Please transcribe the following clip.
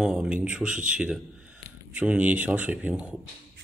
末明初时期的朱泥小水瓶壶。